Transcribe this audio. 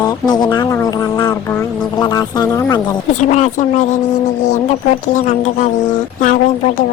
இன்னைக்கு நாள் உங்களுக்கு நல்லா இருக்கும். இன்னைக்குள்ள ராசியான மஞ்சள். ரிஷபராசி என்பது நீங்க இன்னைக்கு எந்த போட்டியிலையும் கலந்துக்காதீங்க. யாருக்கூடயும் போட்டி.